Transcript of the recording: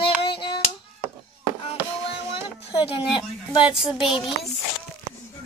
Right now. I don't know what I want to put in it, but it's the babies.